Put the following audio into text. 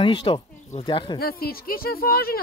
Нищо. За тях е. На всички ще сложи.